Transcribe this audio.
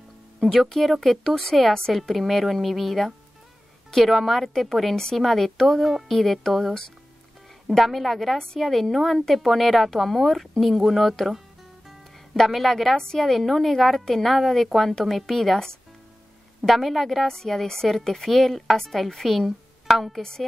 Yo quiero que tú seas el primero en mi vida. Quiero amarte por encima de todo y de todos. Dame la gracia de no anteponer a tu amor ningún otro. Dame la gracia de no negarte nada de cuanto me pidas. Dame la gracia de serte fiel hasta el fin, aunque sea